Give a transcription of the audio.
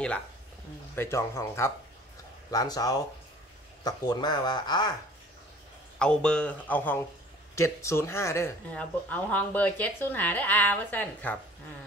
นี่ล่ะ ไปจองห้องครับ หลานสาวตะโกนมาว่าเอาเบอร์เอาห้อง705เด้อ เอาห้องเบอร์705เด้ออาว่าซั่น ครับ